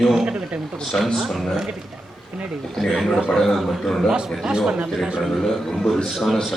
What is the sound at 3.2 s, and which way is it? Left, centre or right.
Speech, centre.